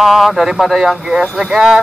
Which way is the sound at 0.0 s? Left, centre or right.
Centre.